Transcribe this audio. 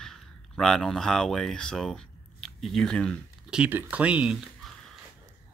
Riding on the highway, so you can keep it clean.